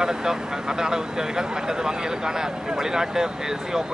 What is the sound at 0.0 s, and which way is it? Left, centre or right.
A man's voice, centre.